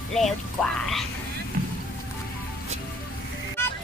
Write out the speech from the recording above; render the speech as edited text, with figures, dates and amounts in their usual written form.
แล้วดีกว่า